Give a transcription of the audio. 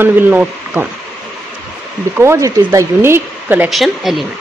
Will not come because it is the unique collection element.